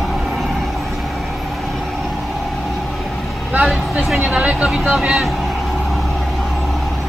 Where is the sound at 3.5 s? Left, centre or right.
Right.